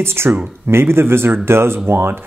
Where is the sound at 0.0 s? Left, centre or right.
Right.